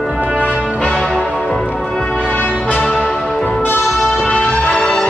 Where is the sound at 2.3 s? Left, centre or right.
Left.